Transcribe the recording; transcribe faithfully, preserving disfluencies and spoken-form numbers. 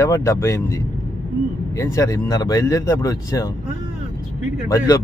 డెబ్బై ఎనిమిది. ఏం సార్, ఎనిమిదిన్నర బయలుదేరితే అప్పుడు వచ్చాం. మధ్యలో.